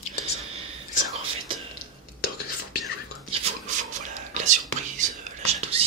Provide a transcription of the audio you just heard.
C'est ça. Donc en fait, Donc il faut bien jouer quoi. Il faut voilà, la surprise, la jalousie.